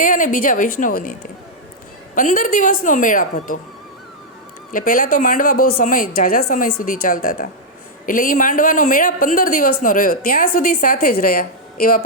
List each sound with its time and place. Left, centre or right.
0.0 s a woman's voice: left
2.1 s a woman's voice: left
4.7 s a woman's voice: left